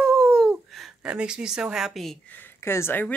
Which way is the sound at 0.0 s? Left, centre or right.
Centre.